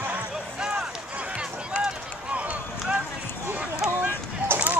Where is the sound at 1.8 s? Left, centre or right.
Right.